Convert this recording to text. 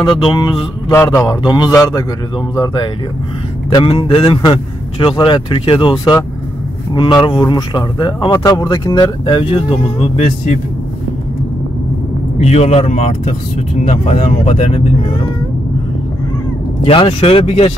Yanında domuzlar da var. Domuzlar da görüyor. Domuzlar da eğiliyor. Demin dedim çocuklara, Türkiye'de olsa bunları vurmuşlardı. Ama tabi buradakiler evcil domuz. Bu besleyip yiyorlar mı artık sütünden falan, o kadarını bilmiyorum. Yani şöyle bir gerçek.